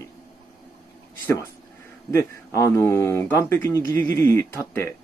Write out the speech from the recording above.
してます。で、岸壁にギリギリ立って、